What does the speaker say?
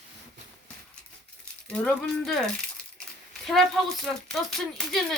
여러분들, 테라파고스가 떴으니 이제는.